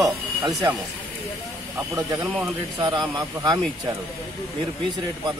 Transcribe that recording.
కలిశాము. అప్పుడు జగన్మోహన్ రెడ్డి సార్ మాకు హామీ ఇచ్చారు, మీరు పీస్ రేటు పద్ధతి.